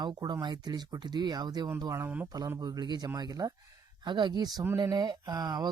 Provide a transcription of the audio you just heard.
ನಾವು ಕೂಡ ಮಾಹಿತಿ ತಿಳಿಸಿಕೊಟ್ಟಿದ್ವಿ. ಯಾವುದೇ ಒಂದು ಹಣವನ್ನು ಫಲಾನುಭವಿಗಳಿಗೆ ಜಮಾ ಆಗಿಲ್ಲ. ಹಾಗಾಗಿ ಸುಮ್ಮನೆ.